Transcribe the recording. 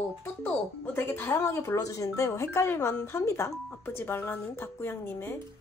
뿌또 뭐 되게 다양하게 불러주시는데 뭐 헷갈릴만 합니다. 아프지 말라는 닭구양님의.